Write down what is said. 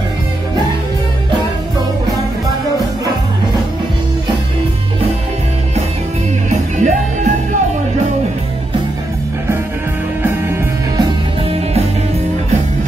Yeah, let's go, Joe.